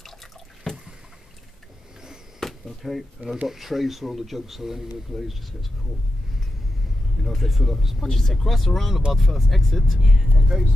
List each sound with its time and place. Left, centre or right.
0.0 s drip: centre
2.4 s speech: centre
7.2 s speech: centre
8.0 s speech: centre
8.3 s speech: centre